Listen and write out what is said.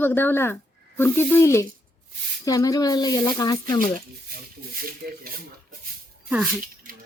ಒಗ್ದಾವಲ್ಲ, ಕುಂತಿದ್ದು ಇಲ್ಲಿ ಕ್ಯಾಮೆರಾಗಳೆಲ್ಲ ಎಲ್ಲ ಕಾಣಿಸ್ತು ನಮಗೆ. ಹಾಂ.